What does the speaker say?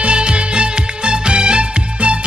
(no speech)